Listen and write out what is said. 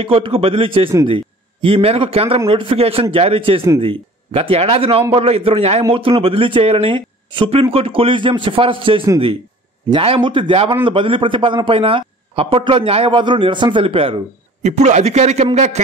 హైకోర్టుకు బదిలీ చేసింది. ఈ మేరకు కేంద్రం నోటిఫికేషన్ జారీ చేసింది. గత ఏడాది నవంబర్లో ఇద్దరు న్యాయమూర్తులను బదిలీ చేయాలని supreme court collegium సిఫారసు చేసింది. న్యాయమూర్తి దేవానంద్ బదిలీ ప్రతిపాదనపైన అప్పట్లో న్యాయవాదులు నిరసన తెలిపారు. ఇప్పుడు అధికారికంగా.